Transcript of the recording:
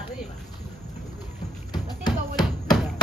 Arriba. Así tu abuelita.